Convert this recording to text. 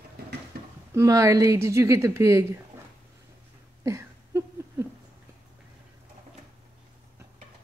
Marley, did you get the pig?